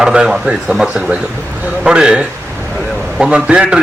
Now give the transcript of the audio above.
ಮಾಡಿದಾಗ ಮಾತ್ರ ಈ ಸಮಸ್ಯೆಗಳು ಬಗೆಹರಿಯುತ್ತೆ. ನೋಡಿ, ಒಂದೊಂದು ಥಿಯೇಟರ್.